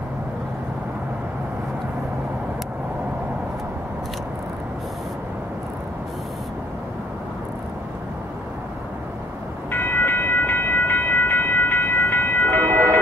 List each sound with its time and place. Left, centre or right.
9.7 s train: left